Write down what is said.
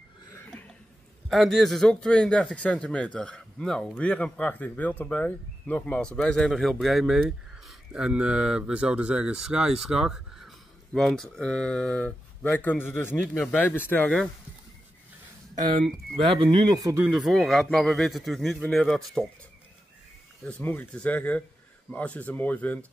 En die is dus ook 32 centimeter. Nou, weer een prachtig beeld erbij. Nogmaals, wij zijn er heel blij mee. En we zouden zeggen, schraai slag. Want wij kunnen ze dus niet meer bijbestellen. En we hebben nu nog voldoende voorraad, maar we weten natuurlijk niet wanneer dat stopt. Dat is moeilijk te zeggen, maar als je ze mooi vindt,